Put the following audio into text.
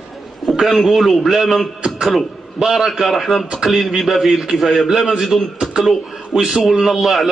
وكنقولوا بلا ما نتقلوا، بركة راه حنا متقلين بما فيه الكفاية، بلا ما نزيدوا نتقلوا ويسولنا الله على.